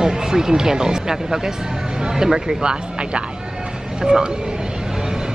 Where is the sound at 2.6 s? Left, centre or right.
Right.